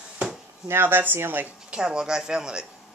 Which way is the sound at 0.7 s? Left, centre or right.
Right.